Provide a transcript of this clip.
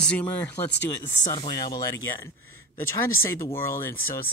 Zoomer, let's do it. This is Sonic Point Albolene again. They're trying to save the world, and so it's